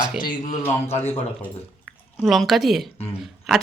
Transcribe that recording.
এইগুলো লঙ্কা দিয়ে করা পড়বে। লঙ্কা দিয়ে? হুম।